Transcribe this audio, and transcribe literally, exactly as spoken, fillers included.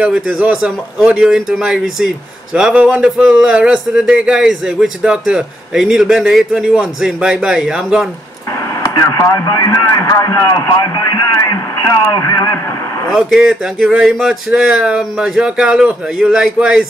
With his awesome audio into my receive. So have a wonderful uh, rest of the day, guys. Uh, Witch Doctor, a Needle Bender eight twenty-one saying bye-bye. I'm gone. You're five by nine right now, five by nine. Ciao, Philip. Okay, thank you very much, um, Giancarlo. You likewise.